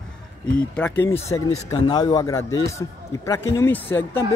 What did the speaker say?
E para quem me segue nesse canal, eu agradeço. E para quem não me segue também,